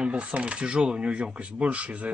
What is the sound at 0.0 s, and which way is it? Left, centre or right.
Speech, right.